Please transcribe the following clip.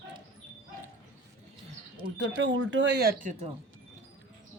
উত্তরটা উল্টো হয়ে যাচ্ছে তো।